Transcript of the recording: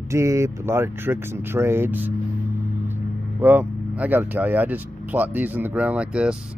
Deep, a lot of tricks and trades. Well, I got to tell you, I just plop these in the ground like this.